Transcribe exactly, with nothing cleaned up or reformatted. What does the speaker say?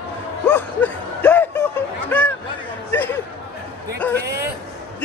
Dickhead.